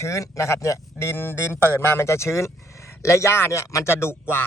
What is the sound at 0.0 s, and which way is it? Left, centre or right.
Speech, centre.